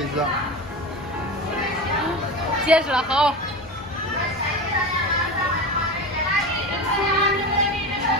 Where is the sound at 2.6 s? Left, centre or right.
Centre.